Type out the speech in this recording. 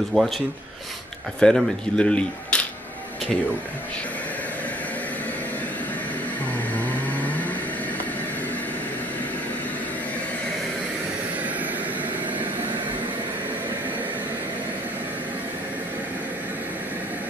Was watching, I fed him and he literally KO'd.